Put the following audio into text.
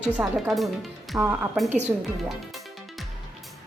सालं काढून आपण किसून घेऊया.